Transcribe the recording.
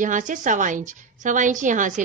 यहाँ से 1.25 inch, 1.25 inch यहाँ से।